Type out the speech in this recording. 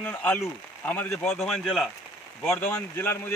আলু আমাদের যে বর্ধমান জেলা, বর্ধমান জেলার মধ্যে।